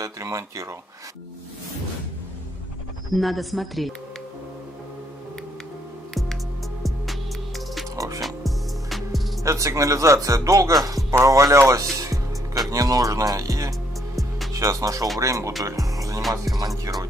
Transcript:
Отремонтировал. Надо смотреть. В общем, эта сигнализация долго провалялась, как ненужная, и сейчас нашел время, буду заниматься, ремонтировать.